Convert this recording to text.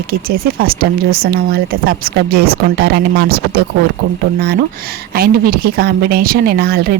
ఇచ్చేసి first time చూస్తున్న వాళ్ళైతే సబ్స్క్రైబ్ చేసుకుంటారని మనస్ఫూర్తిగా కోరుకుంటున్నాను. అండ్ వీటికి కాంబినేషన్ నేను ఆల్రెడీ.